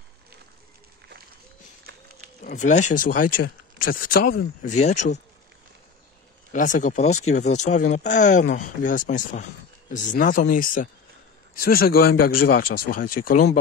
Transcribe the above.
W lesie, słuchajcie, czerwcowym wieczór. Lasek Oporowski we Wrocławiu, na pewno wiele z Państwa zna to miejsce. Słyszę gołębia grzywacza, słuchajcie, Columba.